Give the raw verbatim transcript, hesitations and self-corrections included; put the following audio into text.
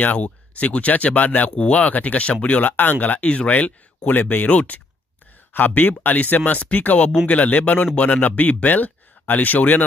Netanyahu siku chache baada ya kuuawa katika shambulio la anga la Israel kule Beirut. Habib alisema spika wa bunge la Lebanon Bwana Nabih Berri alishauriana.